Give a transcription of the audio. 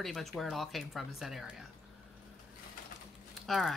Pretty much where it all came from, is that area. All right.